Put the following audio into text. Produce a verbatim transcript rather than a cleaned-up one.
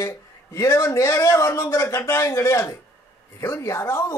இறைவன் நேரே வரணுங்கிற கட்டாயம் கிடையாது. இறைவன் யாராவது.